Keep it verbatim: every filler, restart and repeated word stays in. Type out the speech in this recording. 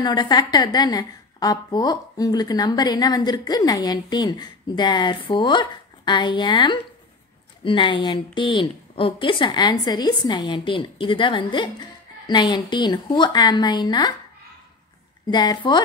Factor தானே. அப்போ உங்களுக்கு நம்பர் என்ன வந்திருக்கு? Nineteen. Therefore I am nineteen. Okay, so answer is nineteen. இதுதான் வந்து நைன்டீன். Who ஆம் ஐனா? தேர்ஃபோர்.